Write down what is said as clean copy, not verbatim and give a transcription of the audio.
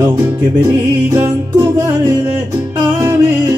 Aunque me digan cobarde, a mí.